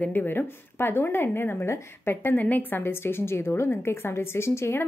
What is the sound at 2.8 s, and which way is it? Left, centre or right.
A woman's voice, left.